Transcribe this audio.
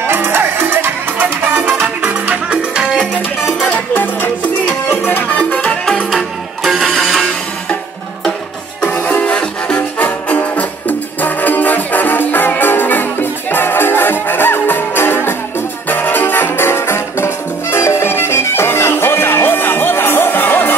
J, J, J, J, J, J.